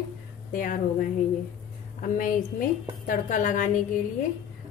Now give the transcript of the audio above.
तैयार हो गए हैं ये। अब मैं इसमें तड़का लगाने के लिए।